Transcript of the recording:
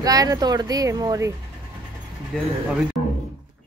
गाय ने तोड़ दी मोरी। अभी।